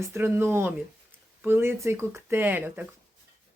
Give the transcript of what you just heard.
Гастрономі, пили цей коктейль, отак.